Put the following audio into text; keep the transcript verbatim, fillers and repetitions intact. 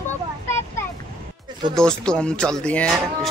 तो दोस्तों हम चल दिए हैं।